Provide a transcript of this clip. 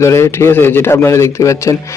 ঠিক আছে, যেটা আপনারা দেখতে পাচ্ছেন।